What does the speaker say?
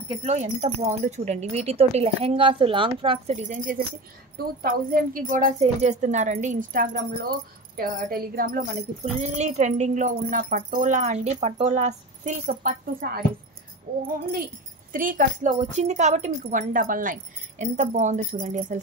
మార్కెట్లో ఎంత బాగుందో చూడండి. వీటితోటి లెహెంగాస్, long frocks design చేసేసి 2000కి కూడా సేల్ చేస్తున్నారండి. ఇన్స్టాగ్రామ్లో, టెలిగ్రామ్లో మనకి ఫుల్లీ ట్రెండింగ్లో ఉన్న పటోలా అండి. పటోలా సిల్క్ పట్టు సారీస్ ఓన్లీ 3 కట్స్లో వచ్చింది కాబట్టి మీకు 199. ఎంత బాగుందో చూడండి అసలు.